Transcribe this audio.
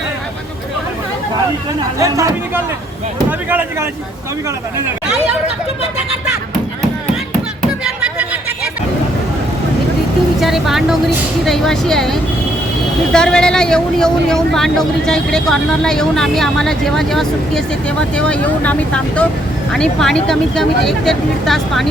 चावी निकाल, चावी काढायची, काढायची चावी काढा. नाही, नाही. काय येऊन गपचूप बंद करतात? गपचूप येऊन बंद करतात. मी प्रीती विचारे, बाणडोंगरीची रहिवासी आहे. मी दरवेळेला येऊन येऊन येऊन बाणडोंगरीच्या इकडे कॉर्नरला येऊन आम्हाला जेव्हा जेव्हा सुट्टी असते तेव्हा तेव्हा येऊन आम्ही थांबतो आणि पाणी कमीत कमी 1 ते 1.5 तास पाणी.